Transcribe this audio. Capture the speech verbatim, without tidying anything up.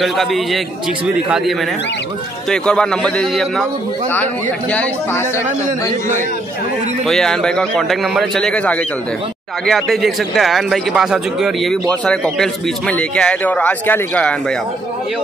का भी ये चिक्स भी दिखा दिए मैंने, तो एक और बार नंबर दे दीजिए अपना। तो ये आयन भाई का कॉन्टैक्ट नंबर है। चलिए गाइस आगे चलते हैं। आगे आते ही देख सकते हैं आयन भाई के पास आ चुके हैं और ये भी बहुत सारे कॉकटेल्स बीच में लेके आए थे। और आज क्या लेकर आए आयन भाई आप?